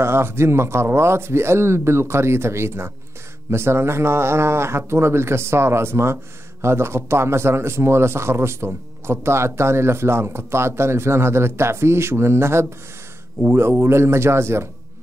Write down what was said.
اخذين مقرات بقلب القرية تبعيتنا. مثلا نحن أنا حطونا بالكسارة اسمها، هذا قطاع مثلا اسمه لصخر رستم، قطاع الثاني لفلان، قطاع الثاني لفلان، هذا للتعفيش وللنهب وللمجازر.